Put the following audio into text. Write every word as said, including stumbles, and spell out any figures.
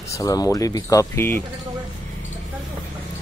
इस समय मूली भी काफ़ी।